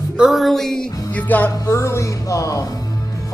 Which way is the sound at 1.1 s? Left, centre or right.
Left.